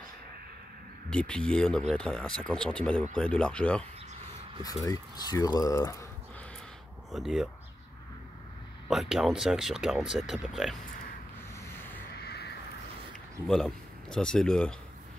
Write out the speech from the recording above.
Déplié, on devrait être à 50 cm à peu près de largeur de feuilles sur, on va dire, 45 sur 47 à peu près. Voilà, ça c'est le.